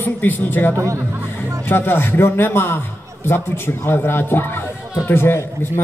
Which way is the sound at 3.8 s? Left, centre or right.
Left.